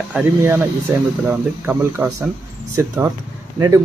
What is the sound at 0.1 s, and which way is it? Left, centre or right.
Speech, centre.